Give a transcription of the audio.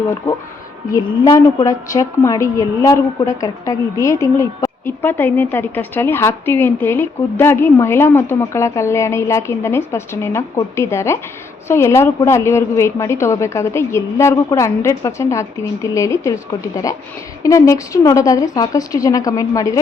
ವರೆಗೂ ಎಲ್ಲನೂ ಕೂಡ ಚೆಕ್ ಮಾಡಿ ಎಲ್ಲರಿಗೂ ಕೂಡ ಕರೆಕ್ಟಾಗಿ ಇದೇ ತಿಂಗಳು 25ನೇ ತಾರೀಕಷ್ಟರಲ್ಲಿ ಹಾಕ್ತೀವಿ ಅಂತ ಹೇಳಿ ಖುದ್ದಾಗಿ ಮಹಿಳಾ ಮತ್ತು ಮಕ್ಕಳ ಕಲ್ಯಾಣ ಇಲಾಖೆಯಿಂದನೇ ಸ್ಪಷ್ಟನೆಯನ್ನು ಕೊಟ್ಟಿದ್ದಾರೆ. ಸೊ ಎಲ್ಲರೂ ಕೂಡ ಅಲ್ಲಿವರೆಗೂ ವೆಯ್ಟ್ ಮಾಡಿ ತೊಗೋಬೇಕಾಗುತ್ತೆ. ಎಲ್ಲರಿಗೂ ಕೂಡ 100% ಹಾಕ್ತೀವಿ ಅಂತ ಇಲ್ಲಿ ಹೇಳಿ ತಿಳಿಸ್ಕೊಟ್ಟಿದ್ದಾರೆ. ಇನ್ನು ನೆಕ್ಸ್ಟ್ ನೋಡೋದಾದರೆ, ಸಾಕಷ್ಟು ಜನ ಕಮೆಂಟ್ ಮಾಡಿದರೆ.